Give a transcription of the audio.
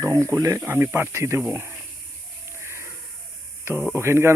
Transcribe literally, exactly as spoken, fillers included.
ডোমকলে আমি প্রার্থী দেব। তো ওখানকার।